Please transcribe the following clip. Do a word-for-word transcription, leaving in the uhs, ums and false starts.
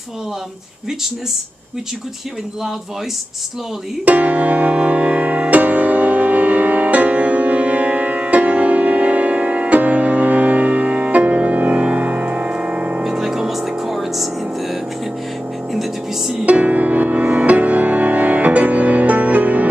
Um, richness, which you could hear in loud voice, slowly. A bit like almost the chords in the in the Debussy.